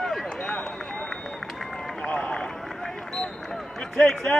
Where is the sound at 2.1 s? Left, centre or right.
Left.